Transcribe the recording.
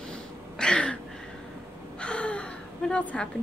What else happened?